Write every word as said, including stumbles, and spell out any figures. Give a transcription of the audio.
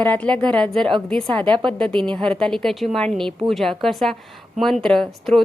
घरातल्या घरात जर अगदी साध्या पद्धतीने हरतालिकाची मांडणी, पूजा, कसा मंत्र, स्तोत्र.